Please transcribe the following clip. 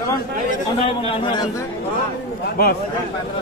बस।